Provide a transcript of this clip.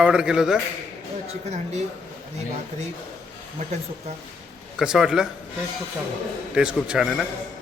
Order केलं होतं? Chicken हंडी आणि भाकरी, मटन सुक्का. कसं वाटलं? टेस्ट खूप छान. टेस्ट खूप छान आहे ना?